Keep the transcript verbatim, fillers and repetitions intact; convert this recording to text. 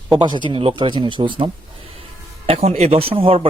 ওপাশে চিনি লোকটা চিনি সুস্নাম। এখন এই দর্শন হওয়ার পর।